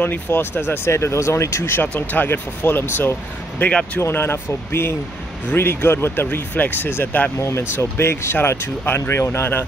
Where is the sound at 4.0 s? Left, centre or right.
Left.